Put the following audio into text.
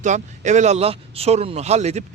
Evelallah sorununu halledip.